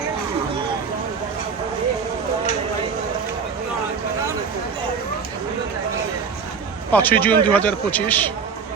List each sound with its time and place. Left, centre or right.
6.9 s speech: centre